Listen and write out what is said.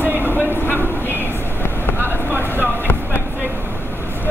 See, the winds haven't eased as much as I was expecting.